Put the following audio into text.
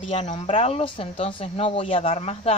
Nombrarlos, entonces no voy a dar más datos.